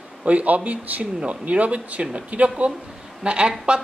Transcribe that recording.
ওই অবিচ্ছিন্ন, নিরবচ্ছিন্ন। কীরকম না, এক পা।